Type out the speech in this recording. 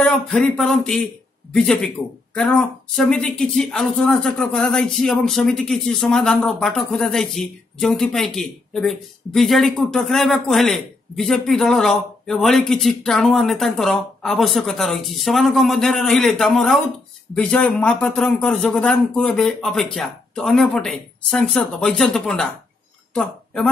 ଫେରି ପାରନ୍ତି ବିଜେପିକୁ, କାରଣ ସେମିତି କିଛି ଆଲୋଚନା ଚକ୍ର କରାଯାଇଛି ଏବଂ ସେମିତି କିଛି ସମାଧାନର ବାଟ ଖୋଜାଯାଇଛି, ଯେଉଁଥିପାଇଁ କି ଏବେ ବିଜେଡିକୁ ଟକରାଇବାକୁ ହେଲେ ବିଜେପି ଦଳର ଏଭଳି କିଛି ଟାଣୁଆ ନେତାଙ୍କର ଆବଶ୍ୟକତା ରହିଛି। ସେମାନଙ୍କ ମଧ୍ୟରେ ରହିଲେ ଦାମ ରାଉତ, ବିଜୟ ମହାପାତ୍ରଙ୍କର ଯୋଗଦାନକୁ ଏବେ ଅପେକ୍ଷା, ତ ଅନ୍ୟପଟେ ସାଂସଦ ବୈଜୟନ୍ତ ପଣ୍ଡା। ତ।